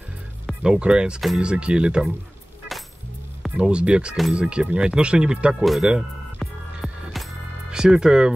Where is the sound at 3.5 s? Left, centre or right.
Right.